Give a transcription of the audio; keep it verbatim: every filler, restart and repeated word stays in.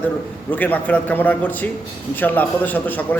রুহের মাগফিরাত কামনা করছি। ইনশাআল্লাহ আপনাদের সাথে সকলে।